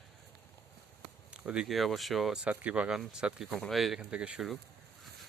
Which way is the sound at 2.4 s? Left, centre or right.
Centre.